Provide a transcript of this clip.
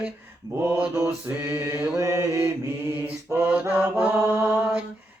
Буду сили міць подавать.